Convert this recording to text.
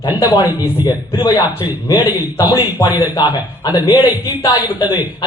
தண்டபாணி தேசிகர் திருவையாற்றில் மேடையில் தமிழில் பாடியதற்காக அந்த மேடை தீட்டாகிவிட்டது.